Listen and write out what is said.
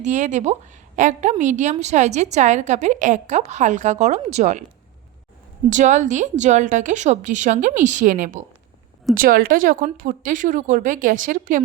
দিয়ে দেব একটা মিডিয়াম সাইজের চায়ের কাপের 1 কাপ হালকা গরম জল। জল দিয়ে জলটাকে সবজির সঙ্গে মিশিয়ে নেব। জলটা যখন ফুটতে শুরু করবে, গ্যাসের ফ্লেম।